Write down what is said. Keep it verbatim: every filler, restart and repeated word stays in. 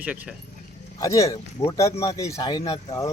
છે. આજે બોટાદમાં કંઈ સાઈનાથ.